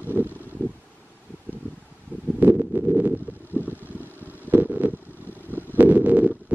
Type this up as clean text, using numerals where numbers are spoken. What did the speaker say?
(no speech)